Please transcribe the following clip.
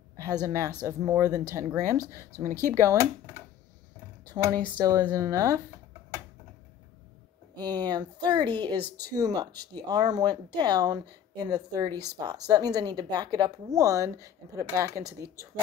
Has a mass of more than 10 grams. So I'm going to keep going. 20 still isn't enough. And 30 is too much. The arm went down in the 30 spot. So that means I need to back it up 1 and put it back into the